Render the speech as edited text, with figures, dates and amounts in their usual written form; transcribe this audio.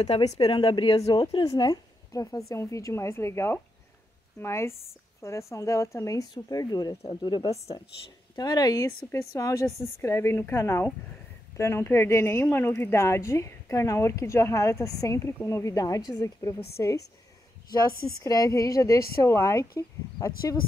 Eu tava esperando abrir as outras, né? Pra fazer um vídeo mais legal. Mas a floração dela também super dura, tá? Dura bastante. Então era isso, pessoal. Já se inscreve aí no canal pra não perder nenhuma novidade. O canal Orquídea Rara tá sempre com novidades aqui pra vocês. Já se inscreve aí, já deixa seu like, ativa o